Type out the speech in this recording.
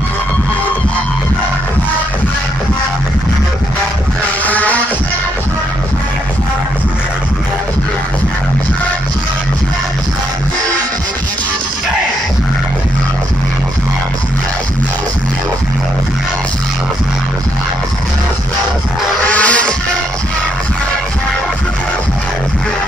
(no speech)